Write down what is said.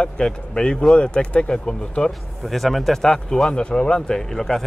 Que el vehículo detecte que el conductor precisamente está actuando sobre el volante y lo que hace